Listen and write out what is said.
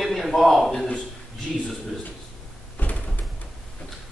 Get me involved in this Jesus business.